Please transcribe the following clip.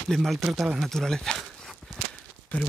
Le maltrata a la naturaleza. Pero